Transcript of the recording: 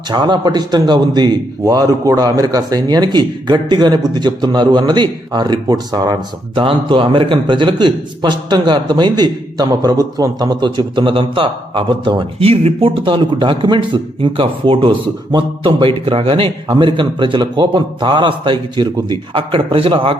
చాలా పటిష్టంగా ఉంది. వారు కూడా అమెరికా సైన్యానికి గట్టిగానే బుద్ధి చెప్తున్నారు అన్నది ఆ రిపోర్ట్ సారాంశం. దాంతో అమెరికన్ ప్రజలకు స్పష్టంగా అర్థమైంది, తమ ప్రభుత్వం తమతో చెబుతున్నదంతా అబద్ధం అని. ఈ రిపోర్ట్ తాలూకు డాక్యుమెంట్స్ ఇంకా ఫోటోస్ మొత్తం బయటికి రాగానే అమెరికన్ ప్రజల కోపం తారాస్థాయికి చేరుకుంది. అక్కడ ప్రజల